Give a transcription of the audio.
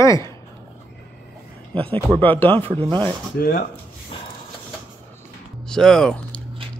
Okay. I think we're about done for tonight. Yeah. So,